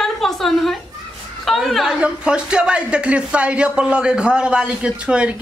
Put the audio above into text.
पसंद है कहू ना। हम फर्स्ट बार देखली साइडे पर लगे घर वाली के छोड़।